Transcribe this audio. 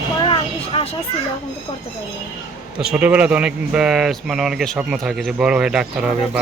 করার আশা ছিল, কিন্তু করতে পারিনি। তো ছোটোবেলা তো অনেক মানে অনেকের স্বপ্ন থাকে যে বড় হয়ে ডাক্তার হবে বা।